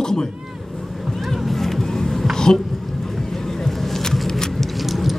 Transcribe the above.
構え。ほっ。